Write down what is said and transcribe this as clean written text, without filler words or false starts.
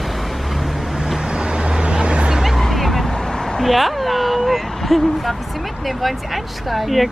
Darf ich Sie mitnehmen? Ja. Darf ich Sie mitnehmen? Wollen Sie einsteigen? Ja,